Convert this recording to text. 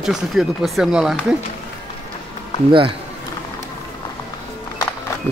Ce o să fie după semnul ăla, știi? Da.